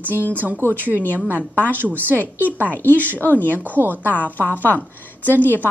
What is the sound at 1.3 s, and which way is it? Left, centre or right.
A woman's voice, right.